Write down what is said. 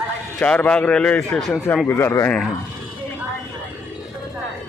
Charbagh railway station से हम गुज़र रहे हैं।